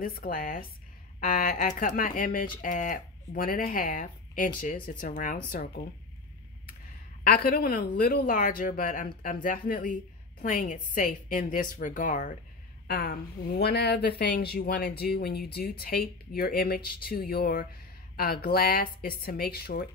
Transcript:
This glass, I cut my image at 1.5 inches. It's a round circle. I could have went a little larger, but I'm definitely playing it safe in this regard. One of the things you want to do when you do tape your image to your glass is to make sure